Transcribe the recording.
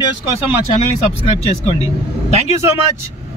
Videos కోసం మా ఛానల్ని సబ్స్క్రైబ్ చేసుకోండి. Thank you so much.